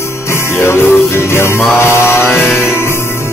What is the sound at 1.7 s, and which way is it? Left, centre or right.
Mantra, left.